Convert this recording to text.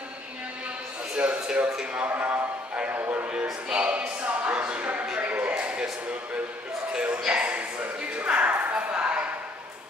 I see how the tail came out now? I don't know what it is about women or people. She gets a little bit, puts the tail in. Yes. See you tomorrow. Bye-bye.